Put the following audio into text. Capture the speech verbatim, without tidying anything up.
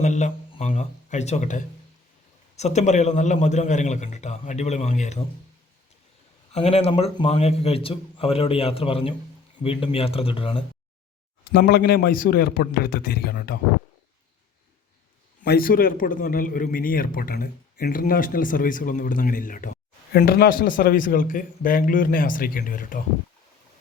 നല്ല മാങ്ങ കഴിച്ചു നോക്കട്ടെ. സത്യം പറയാലോ, നല്ല മധുരം കാര്യങ്ങളൊക്കെ ഉണ്ട് കേട്ടോ. അടിപൊളി മാങ്ങയായിരുന്നു. അങ്ങനെ നമ്മൾ മാങ്ങയൊക്കെ കഴിച്ചു, അവരോട് യാത്ര പറഞ്ഞു, വീണ്ടും യാത്ര തുടരാണ്. നമ്മളങ്ങനെ മൈസൂർ എയർപോർട്ടിന്റെ അടുത്ത് എത്തിയിരിക്കുകയാണ് കേട്ടോ. മൈസൂർ എയർപോർട്ട് എന്ന് പറഞ്ഞാൽ ഒരു മിനി എയർപോർട്ടാണ്. ഇന്റർനാഷണൽ സർവീസുകളൊന്നും ഇവിടുന്ന് അങ്ങനെ ഇല്ല കേട്ടോ. ഇന്റർനാഷണൽ സർവീസുകൾക്ക് ബാംഗ്ലൂരിനെ ആശ്രയിക്കേണ്ടി വരും കേട്ടോ.